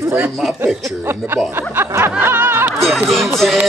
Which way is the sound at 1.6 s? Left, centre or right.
Right.